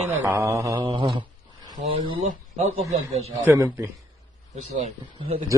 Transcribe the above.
والله ها القفله الباج. تنبي. واش رأيك؟